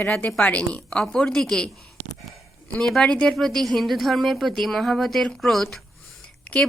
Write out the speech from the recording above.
এড়াতে পারেনি। অপরদিকে মেবারিদের প্রতি হিন্দু ধর্মের প্রতি মহাভারতের ক্রোধকে।